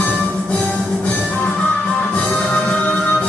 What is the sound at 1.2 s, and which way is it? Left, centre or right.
Music, centre.